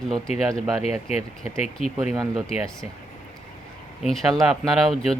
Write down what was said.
লতিরাজ বাড়ি একের খেতে কি পরিমাণ লতি আসছে। ইনশাল্লাহ আপনারাও যদি